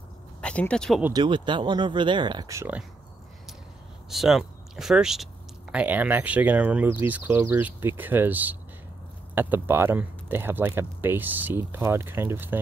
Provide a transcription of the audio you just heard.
I think that's what we'll do with that one over there, actually. So, first, I am actually going to remove these clovers because at the bottom they have like a base seed pod kind of thing.